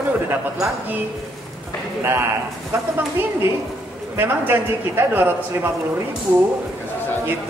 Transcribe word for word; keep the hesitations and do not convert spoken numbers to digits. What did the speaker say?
Udah dapat lagi. Nah, bukan tumpang tindih. Memang janji kita dua ratus lima puluh ribu. Itu.